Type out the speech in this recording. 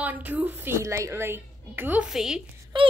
Goofy lately. Goofy? Who